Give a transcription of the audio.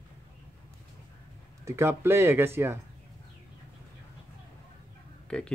3 play ya guys ya. Kayak